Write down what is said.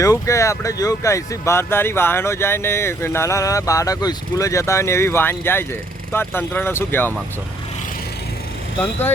એવું કે આપણે જોયું કે અહીંથી ભારદારી વાહનો જાય ને નાના નાના બાળકો સ્કૂલે જતા હોય ને એવી વાહન જાય છે, તો આ તંત્રને શું કહેવા માંગશો? તંત્ર.